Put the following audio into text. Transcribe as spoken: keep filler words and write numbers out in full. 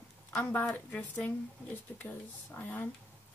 I'm bad at drifting just because I am.